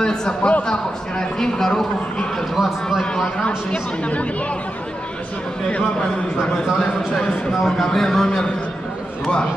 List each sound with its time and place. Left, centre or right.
0.0 s a sound: centre
0.7 s a man's voice: centre
2.5 s a man's voice: centre
3.0 s a man's voice: centre
5.7 s a man's voice: left
7.5 s a man's voice: centre